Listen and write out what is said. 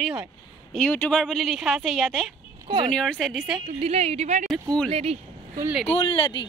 হয়, ইউটিউবাৰ বুলি লিখা আছে ইয়াতে। জুনিয়ৰ্ছে দিছে। তোক দিলে YouTuber. Cool lady, cool lady. Cool lady.